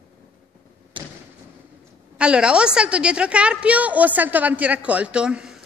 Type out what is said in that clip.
Allora, o salto dietro carpio o salto avanti raccolto.